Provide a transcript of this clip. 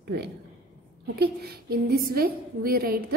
12. Okay, in this way we write the.